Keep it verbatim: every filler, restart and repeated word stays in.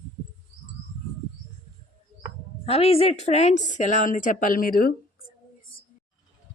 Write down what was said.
How is it, friends? ఎలా ఉంది చెప్పాలి మీరు.